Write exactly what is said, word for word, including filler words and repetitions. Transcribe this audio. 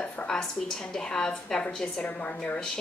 But for us, we tend to have beverages that are more nourishing.